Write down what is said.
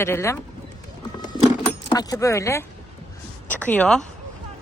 Verelim. Akü böyle çıkıyor.